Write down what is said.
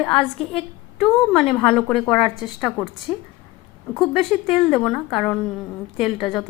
আজকে একটু মানে ভালো করে করার চেষ্টা করছি। খুব বেশি তেল দেবো না, কারণ তেলটা যত